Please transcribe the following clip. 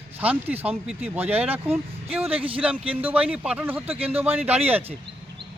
শান্তি সম্প্রীতি বজায় রাখুন। কেউ দেখেছিলাম কেন্দ্র বাহিনী পাঠানো সত্ত্বেও কেন্দ্র বাহিনী দাঁড়িয়ে আছে।